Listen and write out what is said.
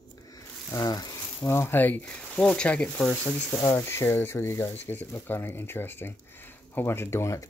Well, hey, we'll check it first. I just thought I'd share this with you guys because it looked kind of interesting. Whole bunch of donuts.